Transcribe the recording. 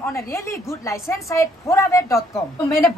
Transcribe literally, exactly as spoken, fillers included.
On a really good license site foraway dot com. तो मैंने।